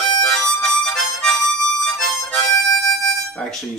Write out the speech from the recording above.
I actually